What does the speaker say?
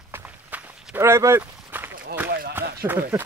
All right, mate. All the way like that, surely.